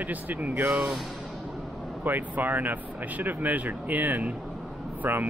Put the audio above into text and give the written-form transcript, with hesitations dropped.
I just didn't go quite far enough. I should have measured in from